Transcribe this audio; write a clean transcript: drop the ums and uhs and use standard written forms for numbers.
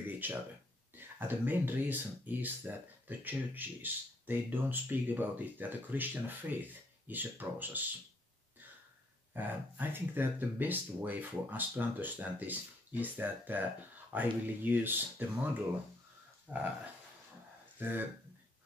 Each other. And the main reason is that the churches, they don't speak about it, that the Christian faith is a process. I think that the best way for us to understand this is that I will use the model, the